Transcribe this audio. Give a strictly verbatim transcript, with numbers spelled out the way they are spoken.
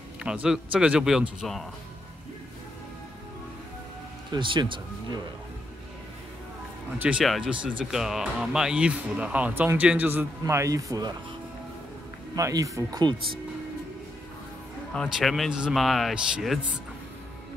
啊，这这个就不用组装了，这是现成就有。啊，接下来就是这个啊卖衣服的哈，中间就是卖衣服的，卖衣服裤子，然后前面就是卖鞋子。